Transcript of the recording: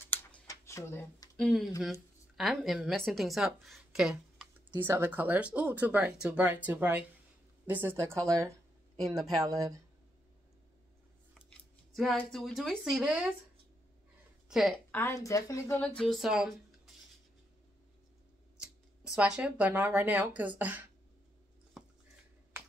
Show them. I'm messing things up. Okay, these are the colors. Oh, too bright, too bright, too bright. This is the color in the palette. Guys, do we see this? Okay, I'm definitely gonna do some swatching, but not right now because.